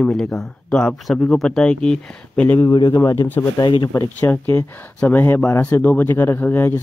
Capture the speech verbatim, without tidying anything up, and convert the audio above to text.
मिलेगा। तो आप सभी को पता है कि पहले भी वीडियो के माध्यम से बताया कि जो परीक्षा के समय है बारह से दो बजे का रखा गया है। जिस।